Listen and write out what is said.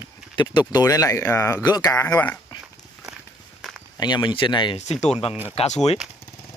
Tiếp tục tối nay lại gỡ cá các bạn ạ. Anh em mình trên này sinh tồn bằng cá suối.